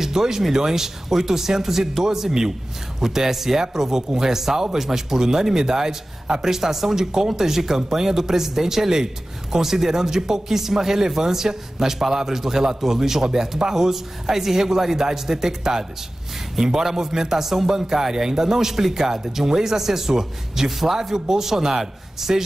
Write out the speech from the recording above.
2.812.000. O TSE aprovou com ressalvas, mas por unanimidade, a prestação de contas de campanha do presidente eleito, considerando de pouquíssima relevância, nas palavras do relator Luís Roberto Barroso, as irregularidades detectadas. Embora a movimentação bancária ainda não explicada de um ex-assessor de Flávio Bolsonaro seja